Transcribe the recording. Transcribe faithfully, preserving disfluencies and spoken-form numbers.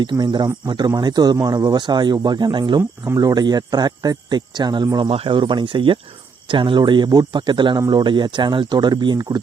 இயந்திரம் மற்றும் அனைத்து விதமான விவசாய உபகரணங்களும் நம்மளுடைய tractor tech channel மூலமாக விற்பனை செய்ய சேனலுடைய போர்ட் பக்கத்தில் நம்மளுடைய சேனல் தொடர்பு எண் கொடுத்து.